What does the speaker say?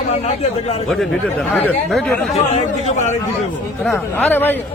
না, আরে ভাই।